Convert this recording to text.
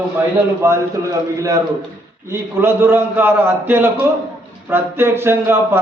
మహిళలు బాధితులుగా మిగిలారు. ఈ కుల దురంకార హత్యలకు ప్రత్యక్షంగా.